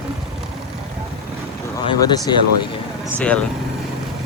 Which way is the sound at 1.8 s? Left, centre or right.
Centre.